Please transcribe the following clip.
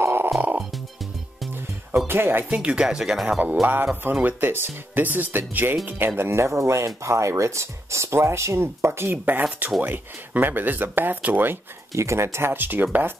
Okay, I think you guys are going to have a lot of fun with this. This is the Jake and the Neverland Pirates Splashin' Bucky Bath Toy. Remember, this is a bath toy you can attach to your bath.